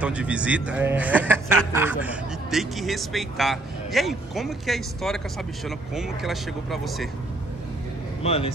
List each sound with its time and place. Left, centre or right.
0.0 s speech: centre
8.2 s a man's voice: centre